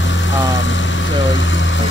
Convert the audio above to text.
So you can